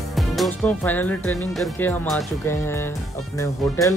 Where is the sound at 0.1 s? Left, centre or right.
Centre.